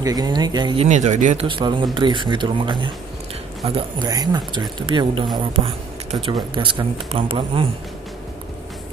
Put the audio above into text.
Kayak gini nih, kayak gini coy, dia tuh selalu ngedrift gitu loh, makanya agak nggak enak coy. Tapi ya udah nggak apa-apa, kita coba gaskan pelan-pelan.